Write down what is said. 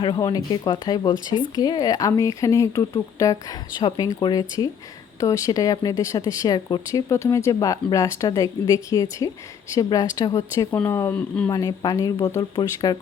আরও অনেকের কথাই বলছি। আজকে আমি এখানে একটু টুকটাক শপিং করেছি, তো সেটাই আপনাদের সাথে শেয়ার করছি। প্রথমে যে ব্রাশটা দেখিয়েছি, সে ব্রাশটা হচ্ছে কোনো মানে পানির বোতল পরিষ্কার।